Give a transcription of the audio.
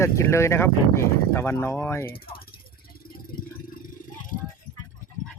ลือกกินเลยนะครับผมนี่ตะวันน้อย